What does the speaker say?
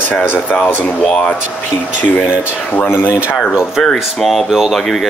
This has a 1,000 watt P2 in it, running the entire build. Very small build. I'll give you guys